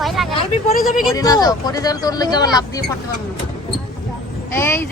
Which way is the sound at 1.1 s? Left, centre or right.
Centre.